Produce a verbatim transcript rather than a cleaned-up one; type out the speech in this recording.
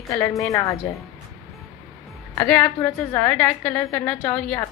Colour में ना आ जाए। अगर आप थोड़ा सा ज़्यादा डार्क कलर करना चाहो, ये आप।